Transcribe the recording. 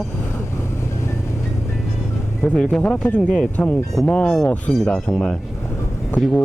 그래서 이렇게 허락해 준 게 참 고마웠습니다, 정말. 그리고.